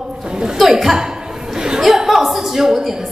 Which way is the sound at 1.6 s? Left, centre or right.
Centre.